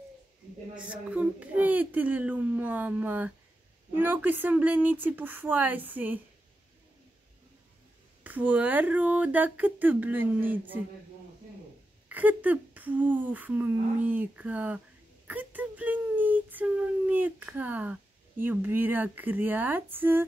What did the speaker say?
Scumpetele lui mama. Nu că sunt blănițe pufoase. Părul, dar câtă blăniță. Câtă puf, mămica. Câtă blăniță, mămica. Iubirea creață.